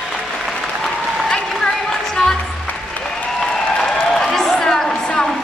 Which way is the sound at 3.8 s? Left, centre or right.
Centre.